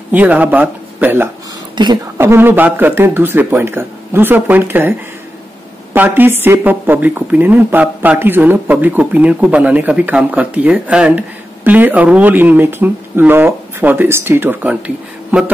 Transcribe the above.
ये रहा बात पहला, ठीक है। अब हम लोग बात करते हैं दूसरे पॉइंट का। दूसरा पॉइंट क्या है? Party shape up public opinion. Party जो है ना पब्लिक ओपिनियन को बनाने का भी काम करती है and play a role in making law for the state और कंट्री। मतलब।